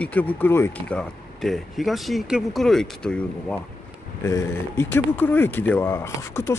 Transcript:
池袋駅があって、東池袋駅というのは、池袋駅では福と